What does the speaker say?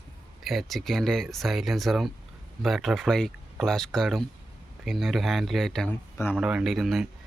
HKന്റെ സൈലൻസറും butterfly clash കാർഡും പിന്നെ ഒരു ഹാൻഡിലായിട്ടാണ് ഇപ്പോൾ നമ്മുടെ വണ്ടിയിൽ നിന്ന്.